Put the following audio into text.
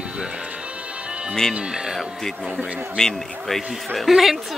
Min op dit moment, min, ik weet niet veel. Min.